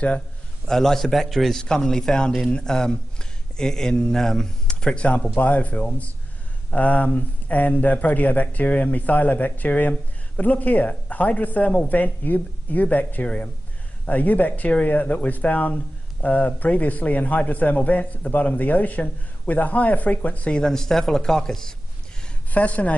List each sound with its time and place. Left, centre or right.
0.7 s a man's voice: centre; by 20.5 s left
20.5 s speech: centre
22.5 s a woman's voice: left